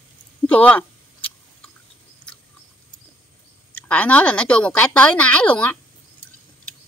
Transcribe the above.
Chua. Phải nói là nó chua một cái tới nái luôn á.